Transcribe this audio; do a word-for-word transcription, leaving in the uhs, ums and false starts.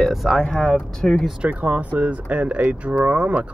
Yes, I have two history classes and a drama.